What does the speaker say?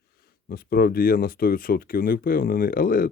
Насправді я на 100% не впевнений, але.